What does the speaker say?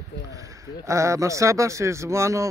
Mar Sabas is one